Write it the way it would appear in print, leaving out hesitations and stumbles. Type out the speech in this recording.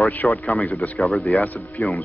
Its shortcomings are discovered, the acid fumes